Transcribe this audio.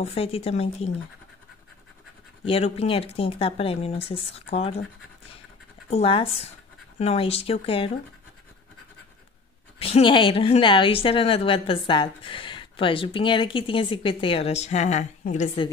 Confeti também tinha. E era o Pinheiro que tinha que dar prémio, não sei se recordam. O laço, não é isto que eu quero. Pinheiro, não, isto era na do ano passado. Pois, o Pinheiro aqui tinha 50 euros. Haha, engraçadinho.